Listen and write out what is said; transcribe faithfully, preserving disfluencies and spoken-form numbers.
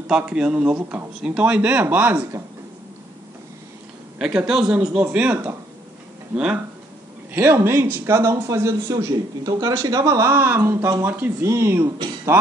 Está criando um novo caos. Então a ideia básica é que até os anos noventa, né, realmente cada um fazia do seu jeito. Então o cara chegava lá, montava um arquivinho, tá?